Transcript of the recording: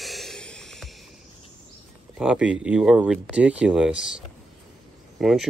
Poppy, you are ridiculous. Why don't you